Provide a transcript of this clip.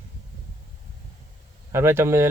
69,000.